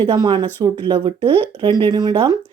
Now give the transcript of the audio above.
மிதமான சூட்டில் விட்டு 2 நிமிடம்.